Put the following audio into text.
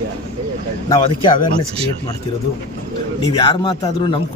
ನಾವು ಅದಕ್ಕೆ awareness create ಮಾಡ್ತಿರೋದು. ನೀವು ಯಾರು ಮಾತಾದರೂ.